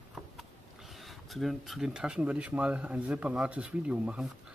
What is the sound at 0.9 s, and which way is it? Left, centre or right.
Speech, centre.